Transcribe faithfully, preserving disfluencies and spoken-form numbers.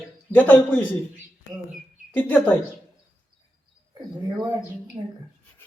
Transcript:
देताय पैसे? किती देताय? देवा. नाही का?